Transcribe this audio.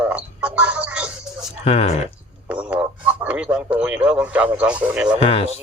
5 06มีสองตัวนี่เด้อผมจำสองตัวนี่แล้ว 5